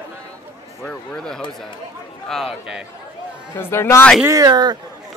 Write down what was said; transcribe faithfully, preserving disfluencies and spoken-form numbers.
Where where the hoes at? Oh, okay. Because they're not here.